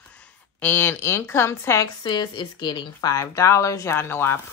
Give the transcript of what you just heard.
And income taxes is getting $5. Y'all know I